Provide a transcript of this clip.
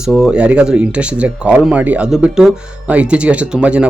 So ಯಾರಿಗಾದರೂ interest ಇದ್ದರೆ ಕಾಲ್ ಮಾಡಿ. ಅದು ಬಿಟ್ಟು ಇತ್ತೀಚೆಗೆ ಅಷ್ಟೇ ತುಂಬ ಜನ.